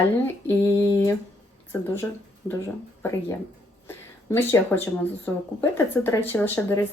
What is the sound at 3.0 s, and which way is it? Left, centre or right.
A woman's voice, centre.